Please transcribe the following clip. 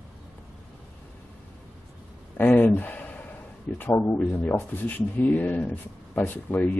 And your toggle is in the off position here. It's basically